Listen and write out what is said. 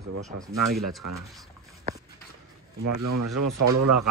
Boshqasi narigilar chiqaramiz. Hurmatli obunachilar, soliqlar.